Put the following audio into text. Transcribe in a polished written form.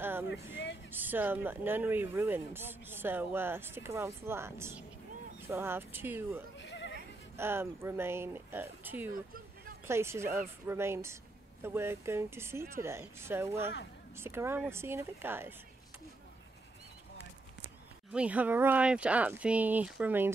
some nunnery ruins, so stick around for that. So we'll have two places of remains that we're going to see today. So stick around, we'll see you in a bit, guys. We have arrived at the remains.